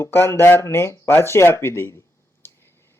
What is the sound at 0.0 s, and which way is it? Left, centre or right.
Speech, left.